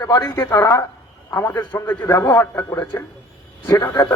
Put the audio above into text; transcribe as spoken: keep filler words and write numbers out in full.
পারি যে তারা আমাদের সঙ্গে যে ব্যবহারটা করেছেন সেটাতে।